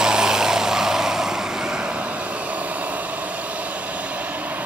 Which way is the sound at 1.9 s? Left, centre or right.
Right.